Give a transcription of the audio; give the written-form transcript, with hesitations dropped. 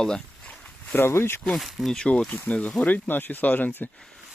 Травичку, нічого тут не згорить наші саджанці.